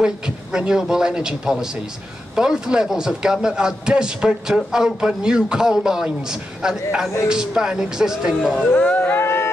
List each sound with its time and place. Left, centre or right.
0.0 s a man's voice: centre
8.7 s speech: centre
9.2 s a sound: left